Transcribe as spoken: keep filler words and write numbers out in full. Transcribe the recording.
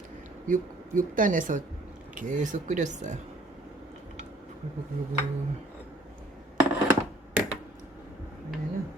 육, 육 단에서 계속 끓였어요. 부글부글. 그러면은.